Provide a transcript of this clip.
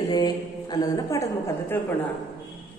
ಇದೆ ಅನ್ನೋದನ್ನ ಪಾಠದ ಮುಖಾಂತರ ತಿಳ್ಕೊಳ್ಳೋಣ.